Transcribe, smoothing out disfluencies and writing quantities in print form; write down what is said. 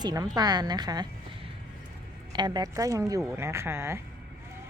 สีน้ำตาลนะคะ แอร์แบ็กก็ยังอยู่นะคะ